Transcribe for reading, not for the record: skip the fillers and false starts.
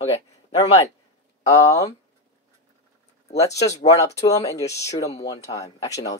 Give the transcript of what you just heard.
Okay, never mind. Let's just run up to him and just shoot him one time. Actually, no.